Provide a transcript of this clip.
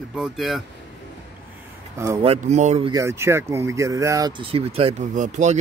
The boat there. Wiper motor, we got to check when we get it out to see what type of plug.